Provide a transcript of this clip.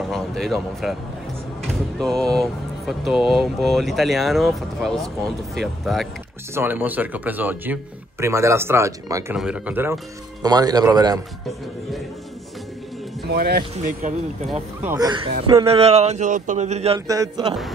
No, non te li do, mon frère. Ho fatto un po' l'italiano, ho fatto fare lo sconto, figa attack. Queste sono le Monster che ho preso oggi, prima della strage, ma anche non vi racconteremo. Domani le proveremo. Amore, mi è caduto il telefono per terra. Non è vero, lanciato 8 metri di altezza.